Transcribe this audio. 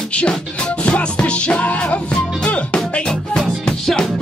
Fast geschafft. Ey, yo, fast geschafft.